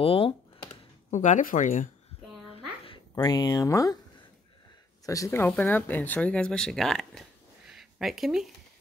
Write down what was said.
Who got it for you? Grandma. Grandma. So she's going to open up and show you guys what she got. Right, Kimmy?